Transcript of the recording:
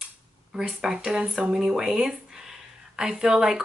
respected in so many ways. I feel like